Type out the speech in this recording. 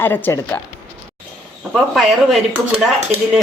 അരച്ചെടുക്കാം. അപ്പോൾ പയറ് പരിപ്പും കൂടെ ഇതിൽ